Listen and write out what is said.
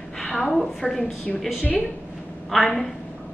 How freaking cute is she? I'm